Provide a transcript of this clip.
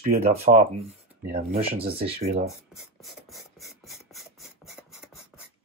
Spiel der Farben. Hier mischen sie sich wieder.